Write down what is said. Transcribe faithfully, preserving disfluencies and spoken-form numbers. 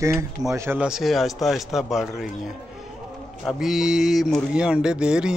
माशाल्लाह से आहिस्ता आहिस्ता बढ़ रही हैं। अभी मुर्गियां अंडे दे रही।